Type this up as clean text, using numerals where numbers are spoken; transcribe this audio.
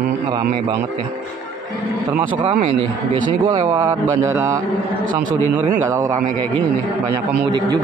Rame banget ya. Termasuk rame nih. Biasanya gue lewat Bandara Syamsudin Noor ini nggak terlalu rame kayak gini nih. Banyak pemudik juga.